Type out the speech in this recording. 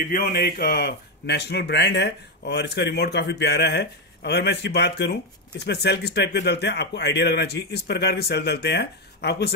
Vivian एक national brand है और इसका रिमोट काफ़ी प्यारा है। अगर मैं इसकी बात करूं, इसमें सेल किस टाइप के डलते हैं आपको आइडिया लगना चाहिए। इस प्रकार के सेल डलते हैं। आपको।